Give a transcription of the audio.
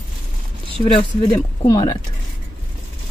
Și vreau să vedem cum arată.